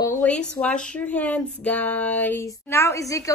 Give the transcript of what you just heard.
Always wash your hands, guys. Now, Ezekiel.